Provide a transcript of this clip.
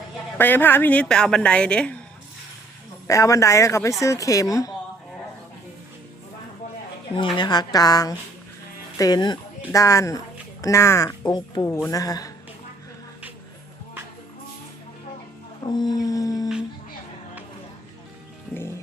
ไปพาพี่นิดไปเอาบันไดเด้ ไปเอาบันไดแล้วก็ไปซื้อเข็ม นี่นะคะ กลาง เต็นท์ด้านหน้าองค์ปู่นะคะ นี่